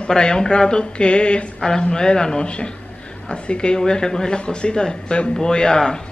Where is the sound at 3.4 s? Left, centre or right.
Left.